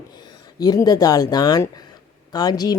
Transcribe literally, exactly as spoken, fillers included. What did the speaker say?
இருந்ததால்தான் காஞ்சி.